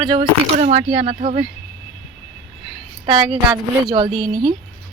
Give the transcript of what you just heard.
জবরদস্তি করে মাটি আনাতে হবে। তার আগে গাছগুলো জল দিয়ে নিই।